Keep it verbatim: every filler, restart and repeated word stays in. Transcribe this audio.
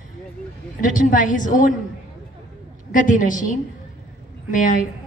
Written by his own Gaddi Nashin. May I?